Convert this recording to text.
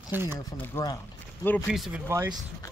Cleaner from the ground. Little piece of advice.